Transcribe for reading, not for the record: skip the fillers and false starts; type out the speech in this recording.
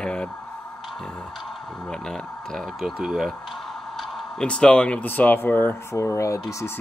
Had and whatnot. Go through the installing of the software for DCC